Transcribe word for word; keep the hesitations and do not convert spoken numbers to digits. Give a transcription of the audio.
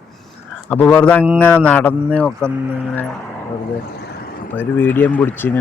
അപ്പോൾ വെറുതെ അങ്ങനെ നടന്ന് ഒക്കെ ഒന്ന് ഇങ്ങനെ വെറുതെ അപ്പോൾ ഒരു വീഡിയോ പിടിച്ച്.